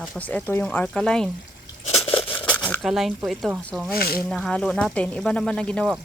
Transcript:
Tapos ito yung alkaline. Alkaline po ito. So ngayon, inahalo natin. Iba naman ang ginawa.